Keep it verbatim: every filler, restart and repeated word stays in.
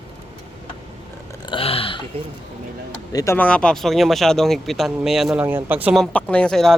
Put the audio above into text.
Ah. Dito mga paps, huwag nyo masyadong higpitan. May ano lang yan. Pag sumampak na yan sa ilalim.